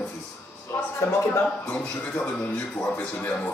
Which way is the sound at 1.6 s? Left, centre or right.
Left.